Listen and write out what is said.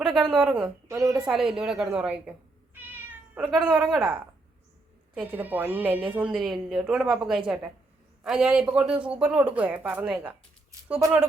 ഇവിടെ കിടന്നുറങ്ങ് മോനെ, ഇവിടെ സ്ഥലമില്ല, ഇവിടെ കിടന്നുറങ്ങിക്കോ. ഇവിടെ കിടന്നുറങ്ങടാ. ചേച്ചിയുടെ പൊന്നല്ലേ, സുന്ദരിയല്ലേ. ടൂണ പാപ്പ കഴിച്ചാട്ടെ. ആ, ഞാനിപ്പോൾ കൊണ്ട് സൂപ്പറിന് കൊടുക്കുവേ, പറഞ്ഞേക്കാം. സൂപ്പറിന്.